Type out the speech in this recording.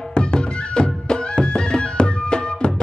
(no speech)